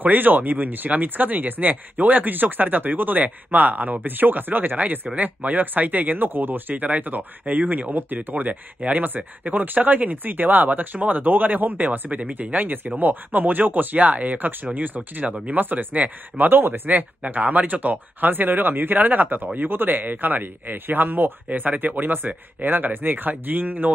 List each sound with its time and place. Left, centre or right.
0.0 s speech: right
15.3 s speech: right
15.6 s speech: right
16.9 s speech: right